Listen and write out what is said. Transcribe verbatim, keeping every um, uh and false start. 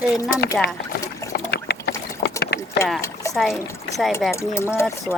อื่นนำจ้ะ จะใส่ใส่แบบนี้เมื่อสวน.